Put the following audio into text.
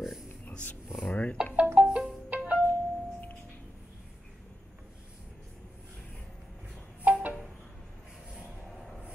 Fast forward.